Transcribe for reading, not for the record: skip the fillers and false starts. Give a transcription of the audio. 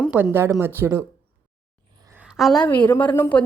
పొందాడు మధ్యుడు. అలా వీరమరణం.